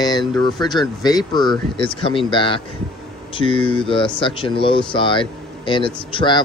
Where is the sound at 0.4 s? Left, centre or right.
Centre.